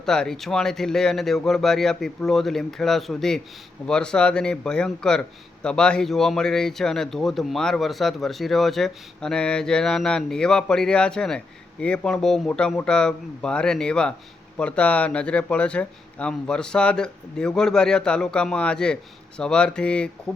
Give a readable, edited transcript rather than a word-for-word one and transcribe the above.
રીછવાણીથી લઈ અને દેવગઢ બારિયા, પીપલોદ, લીમખેડા સુધી વરસાદની ભયંકર તબાહી જોવા મળી રહી છે અને ધોધમાર વરસાદ વરસી રહ્યો છે અને જેના નેવા પડી રહ્યા છે ને એ પણ બહુ મોટા મોટા ભારે નેવા પડતા નજરે પડે છે. આમ વરસાદ દેવગઢ બારિયા તાલુકામાં આજે સવારથી ખૂબ.